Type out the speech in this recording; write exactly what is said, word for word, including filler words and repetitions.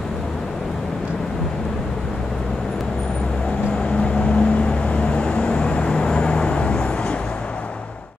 (no speech)